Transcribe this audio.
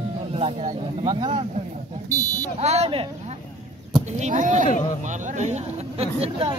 ᱵᱟᱝ ᱠᱟᱱᱟ?